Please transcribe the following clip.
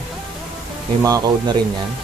May mga code na rin yan.